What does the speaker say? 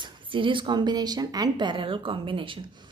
Series combination and parallel combination.